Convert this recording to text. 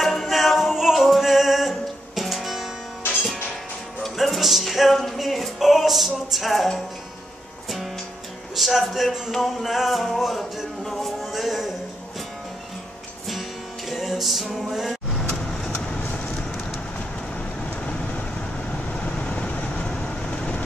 It never would end. Remember she held me oh so tight. Wish I didn't know now what I didn't know then. Against the wind.